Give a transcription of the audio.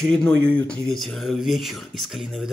Очередной уютный вечер из Калиновой.